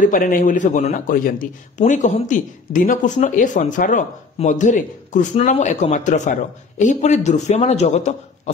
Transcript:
କରିପାରେ ନାହିଁ ବୋଲି ସେ ବର୍ଣ୍ଣନା କରିଛନ୍ତି। ପୁଣି କହନ୍ତି, ଦୀନକୃଷ୍ଣ ଏ ସଂସାର ମଧ୍ୟରେ କୃଷ୍ଣ ନାମ ଏକମାତ୍ର ସାର। ଏହିପରି ଦୃଶ୍ୟମାନ ଜଗତ।